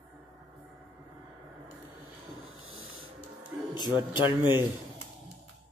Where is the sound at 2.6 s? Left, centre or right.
Right.